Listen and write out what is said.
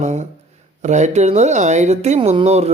Rate വരുന്നത് 1300.